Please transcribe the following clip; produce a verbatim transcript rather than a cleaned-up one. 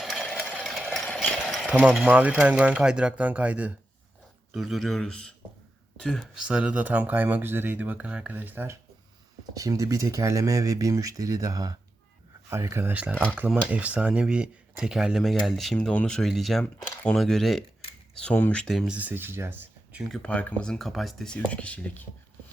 Tamam, mavi penguen kaydıraktan kaydı. Durduruyoruz. Tüh, sarı da tam kaymak üzereydi bakın arkadaşlar. Şimdi bir tekerleme ve bir müşteri daha. Arkadaşlar, aklıma efsane bir tekerleme geldi. Şimdi onu söyleyeceğim. Ona göre son müşterimizi seçeceğiz. Çünkü parkımızın kapasitesi üç kişilik.